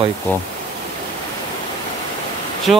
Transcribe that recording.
있고.